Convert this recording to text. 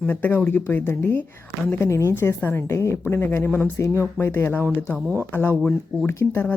మెత్తగా ఉడికిపోయిద్దండి. అందుకని నేనేం చేస్తానంటే ఎప్పుడైనా కానీ మనం సేమియా ఉప్మా అయితే ఎలా వండుతామో అలా ఉడికిన తర్వాత.